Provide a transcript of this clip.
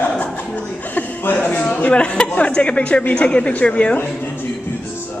But I mean, You want to take a picture of me, take a picture of you? When did you do this?